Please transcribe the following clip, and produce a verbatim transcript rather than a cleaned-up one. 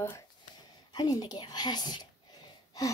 I need to get rest.